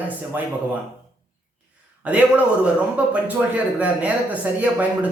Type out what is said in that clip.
செவ்வாய் பகவான். அதே போல ஒருவர் ரொம்ப பஞ்சுவாலிட்டியாக இருக்கிறார், நேரத்தை சரியாக பயன்படுத்த.